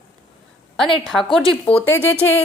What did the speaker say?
અને ઠાકોરજી પોતે જે છે.